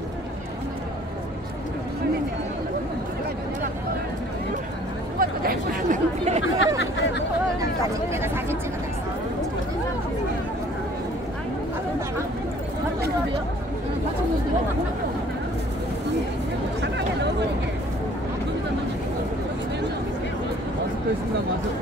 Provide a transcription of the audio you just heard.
내가 사진 찍어놨어. 마스크 있습니다. 마스크.